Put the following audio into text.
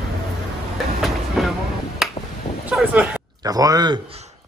Scheiße. Jawohl.